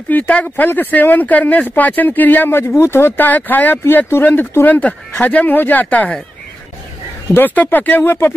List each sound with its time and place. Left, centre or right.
0.1 s speech: left
2.7 s speech: left
7.3 s speech: left